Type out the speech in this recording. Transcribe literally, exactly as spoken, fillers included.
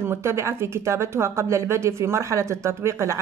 المتبعة في كتابتها قبل البدء في مرحلة التطبيق.